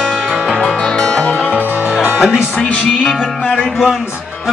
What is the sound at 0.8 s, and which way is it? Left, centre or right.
Music, left.